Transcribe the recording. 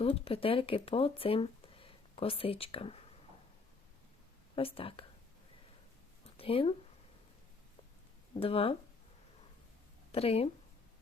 Тут петельки по цим косичкам. Ось так. 1, 2, 3.